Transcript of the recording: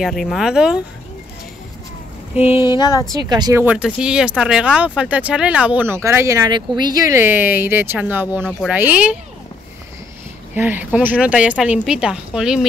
Arrimado. Y nada, chicas, y el huertecillo ya está regado, falta echarle el abono, que ahora llenaré cubillo y le iré echando abono por ahí. Y ahora, ¿cómo se nota? Ya está limpita. Jolín,